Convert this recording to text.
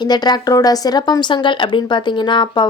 இந்த டிராக்டரோட சிறப்பம்சங்கள் அப்படின்னு பார்த்தீங்கன்னா,